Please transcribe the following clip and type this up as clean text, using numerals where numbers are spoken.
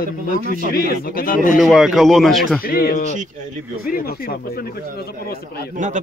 Ночью не видно, но когда Рулевая колоночка. Включить лебедку. Бери машину, пацаны хоть на Запорожце проехать. Надо.